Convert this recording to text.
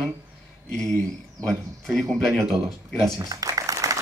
Y bueno, feliz cumpleaños a todos. Gracias.